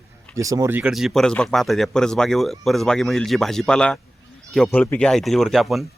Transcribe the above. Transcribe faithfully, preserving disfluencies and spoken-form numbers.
जे समोर इकडची जी परसबाग पाहताय, त्या परसबागे परसबागेमधील जे भाजीपाला किंवा फळपिके आहेत त्याच्यावरती आपण.